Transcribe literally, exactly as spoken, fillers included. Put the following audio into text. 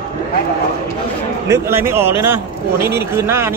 นึกอะไรไม่ออกเลยนะโอ้นี่นี่คือหน้า